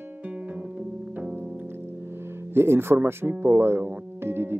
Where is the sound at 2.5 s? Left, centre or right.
Right.